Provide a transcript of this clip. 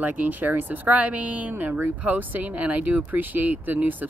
Liking, sharing, subscribing, and reposting. And I do appreciate the new subscribers.